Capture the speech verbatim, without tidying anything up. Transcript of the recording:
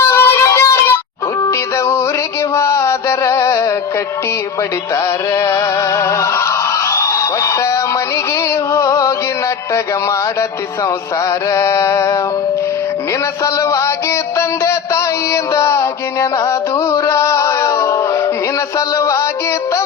ಹುಟ್ಟಿದ ಊರಿಗೆ ಹೋದರ ಕಟ್ಟಿ ಬಡಿತಾರ, ಕೊಟ್ಟ ಮನಿಗೆ ಹೋಗಿ ನಟ್ಟಗ ಮಾಡತಿ ಸಂಸಾರ. ನಿನ್ನ ಸಲುವಾಗಿ ತಂದೆ ತಾಯಿಯಿಂದಾಗಿ ನೆನ ದೂರ, ನಿನ್ನ ಸಲುವಾಗಿ.